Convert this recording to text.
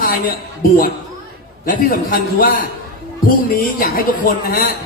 ายเนี่ยบวช และที่สำคัญคือว่าพรุ่งนี้อยากให้ทุกคนนะฮะ